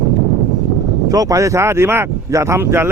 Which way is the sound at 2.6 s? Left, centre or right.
Right.